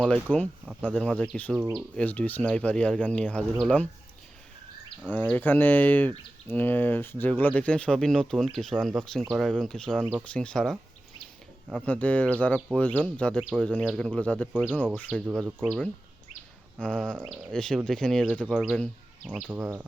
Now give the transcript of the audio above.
আলাইকুম। আপনাদের মাঝে কিছু SD sniper airgun নিয়ে হাজির হলাম। এখানে যেগুলো দেখছেন সবই নতুন, কিছু আনবক্সিং করা এবং কিছু আনবক্সিং ছাড়া। আপনাদের যারা প্রয়োজন, যাদের প্রয়োজন ইয়ারগানগুলো যাদের প্রয়োজন অবশ্যই যোগাযোগ করবেন, এসেও দেখে নিয়ে যেতে পারবেন অথবা।